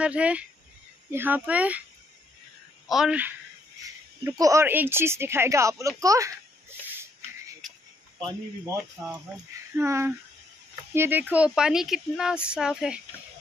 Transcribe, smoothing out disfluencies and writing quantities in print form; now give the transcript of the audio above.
है यहाँ पे। और रुको, और एक चीज दिखाएगा आप लोग को। पानी भी बहुत साफ है। हाँ, ये देखो पानी कितना साफ है।